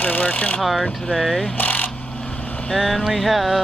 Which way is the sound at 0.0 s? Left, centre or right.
Left.